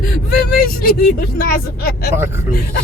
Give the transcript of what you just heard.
Wymyślił już nazwę. Pachruść.